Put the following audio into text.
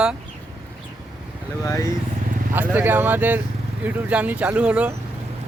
Hello guys. আজ থেকে আমাদের ইউটিউব জার্নি চালু হলো।